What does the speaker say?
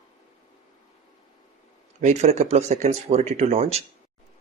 Wait for a couple of seconds for it to launch.